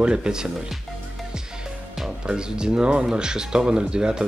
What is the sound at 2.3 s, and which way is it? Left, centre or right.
Speech, right.